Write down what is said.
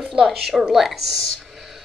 Flush or less.